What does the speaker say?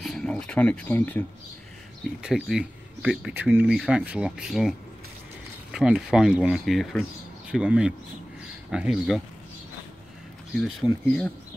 And I was trying to explain to him that you take the bit between the leaf axil off, so I'm trying to find one on here for him. See what I mean? Ah, here we go. See this one here?